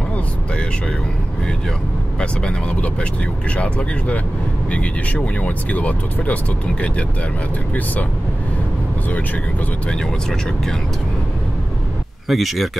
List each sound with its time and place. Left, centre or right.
2.1 s speech: centre
12.3 s speech: centre